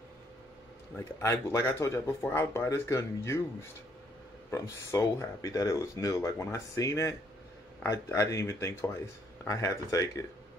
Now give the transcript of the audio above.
Like I told you before, I would buy this gun used, but I'm so happy that it was new. Like when I seen it, I didn't even think twice. I had to take it.